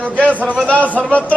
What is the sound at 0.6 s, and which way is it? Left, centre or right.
Speech, left.